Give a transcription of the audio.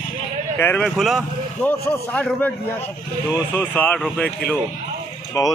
कै रुपये खुला? 260 रुपये दिया सब। 260 रुपये किलो। बहुत।